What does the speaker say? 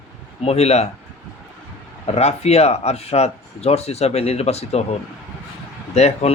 মহিলা ৰাফিয়া আৰশ্বাদ জজ হিচাপে নিৰ্বাচিত হ'ল। দেশখনৰ।